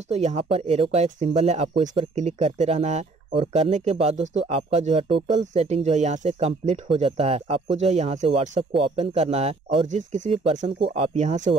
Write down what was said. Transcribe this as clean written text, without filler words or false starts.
दोस्तों यहाँ पर एरो का एक सिंबल है, आपको इस पर क्लिक करते रहना है और करने के बाद दोस्तों आपका जो है टोटल सेटिंग जो है यहाँ से कंप्लीट हो जाता है। आपको जो है यहाँ से व्हाट्सएप को ओपन करना है और जिस किसी भी पर्सन को आप यहाँ से।